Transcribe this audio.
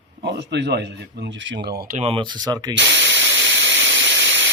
Możesz tutaj zajrzeć, jak będzie wciągało. Tutaj mamy odsysarkę.